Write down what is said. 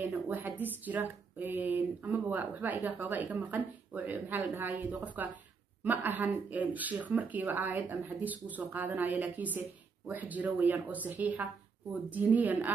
Waa xadiis jira amaba waxbaa iga xoogaa iga maqan oo maxaa la dhahaye, qofka ma ahan sheikh markiiba aayad ama xadiis kuusoo qaadanayo, laakiinse wax jira weeyaan oo saxiixa oo diiniyan ah.